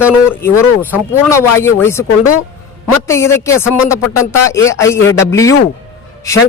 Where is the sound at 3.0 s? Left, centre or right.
Centre.